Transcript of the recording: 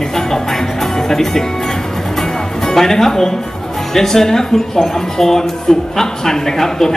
ซีซั่นต่อไปนะครับซีซั่นที่10ไปนะครับผมเรียนเชิญนะครับคุณผ่องอำพรสุภพันธ์นะครับตัวแทน